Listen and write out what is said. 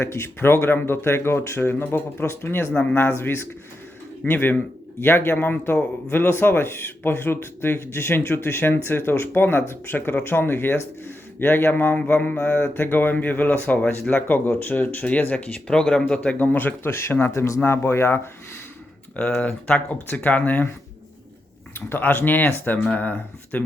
Jakiś program do tego, czy no bo po prostu nie znam nazwisk, nie wiem, jak ja mam to wylosować pośród tych 10 tysięcy, to już ponad przekroczonych jest, jak ja mam wam te gołębie wylosować, dla kogo, czy jest jakiś program do tego, może ktoś się na tym zna, bo ja tak obcykany to aż nie jestem w tym.